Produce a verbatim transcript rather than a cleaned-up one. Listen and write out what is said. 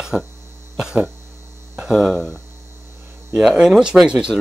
Yeah, and which brings me to the